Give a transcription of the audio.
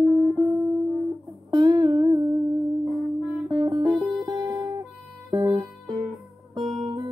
(no speech)